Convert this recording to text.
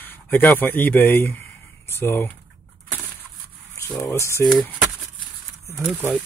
I got it from eBay, so let's see what it look like.